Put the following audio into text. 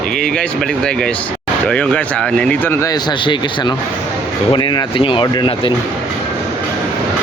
Sige guys, balik tayo guys. So yun guys, nandito na tayo sa Shakey's ano. Kukunin natin yung order natin.